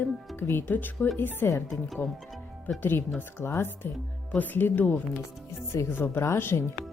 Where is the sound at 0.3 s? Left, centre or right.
Left.